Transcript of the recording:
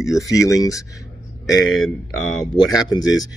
Your feelings. And what happens is